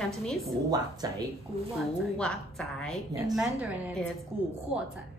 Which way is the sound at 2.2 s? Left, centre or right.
Centre.